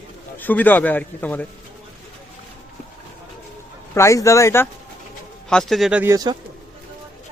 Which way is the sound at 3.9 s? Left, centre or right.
Centre.